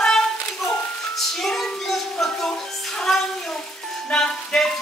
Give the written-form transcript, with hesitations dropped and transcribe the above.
사랑이고 지혜를 빌려준 것도 사랑이요. 난 내.